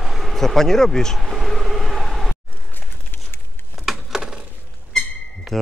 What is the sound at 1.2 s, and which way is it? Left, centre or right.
Vehicle, centre.